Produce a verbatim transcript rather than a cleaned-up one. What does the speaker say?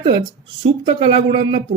सुप्त कलागुणांना.